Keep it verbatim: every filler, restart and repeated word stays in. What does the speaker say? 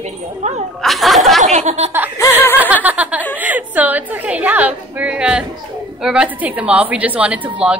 Video. So it's okay, yeah. We're uh, we're about to take them off. We just wanted to vlog.